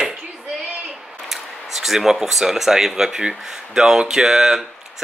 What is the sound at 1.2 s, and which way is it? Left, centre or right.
Speech, centre.